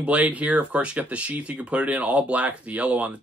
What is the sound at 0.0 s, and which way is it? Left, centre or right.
Speech, right.